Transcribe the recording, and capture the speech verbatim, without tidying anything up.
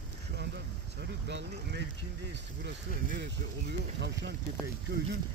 Şu anda Sarıdallı mevkiindeyiz. Burası neresi oluyor? Tavşantepe köyünün.